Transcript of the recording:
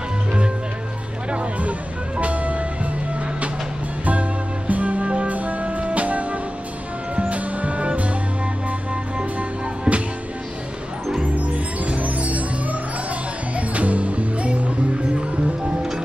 I don't really need.